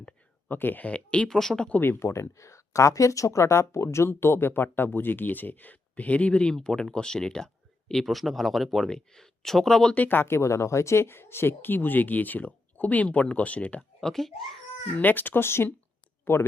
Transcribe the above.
ওকে, হ্যাঁ, এই প্রশ্নটা খুব ইম্পর্টেন্ট। কাফের ছোকরাটা পর্যন্ত ব্যাপারটা বুঝে গিয়েছে। Very very important question এটা। এই প্রশ্ন ভালো করে পড়বে। ছোকরা বলতে কাকে বোঝানো হয়েছে, সে কি বুঝে গিয়েছিল, খুবই ইম্পর্টেন্ট কোশ্চেন এটা। ওকে, নেক্সট কোশ্চেন পড়বে।